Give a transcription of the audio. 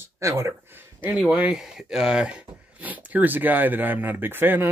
Whatever. Anyway, here's a guy that I'm not a big fan